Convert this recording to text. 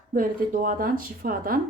Böyle de doğadan, şifadan.